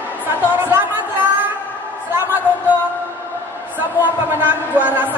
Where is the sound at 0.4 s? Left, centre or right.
Right.